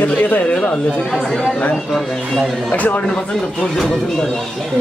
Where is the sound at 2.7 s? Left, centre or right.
Left.